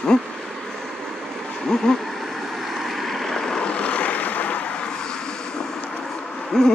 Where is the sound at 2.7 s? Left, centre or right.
Centre; by 4.6 s left.